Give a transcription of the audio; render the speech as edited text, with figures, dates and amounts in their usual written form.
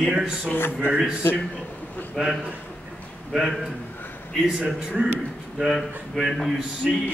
So very simple, but is a truth that when you see